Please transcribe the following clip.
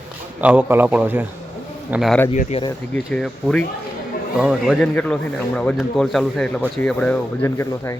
આ વકલ આપણો છે અને હરાજી અત્યારે થઈ ગઈ છે પૂરી. તો હવે વજન કેટલો થાય ને, હમણાં વજન તોલ ચાલુ થાય એટલે પછી આપણે વજન કેટલો થાય.